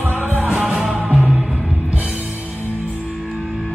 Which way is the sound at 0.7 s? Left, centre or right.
Centre.